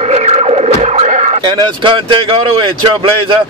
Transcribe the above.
And that's contact all the way, Trailblazer.